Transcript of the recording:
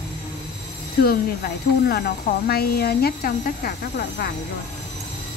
Thường thì vải thun là nó khó may nhất trong tất cả các loại vải rồi.